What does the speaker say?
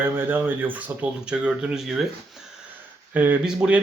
Boyamaya devam ediyor fırsat oldukça gördüğünüz gibi. Biz buraya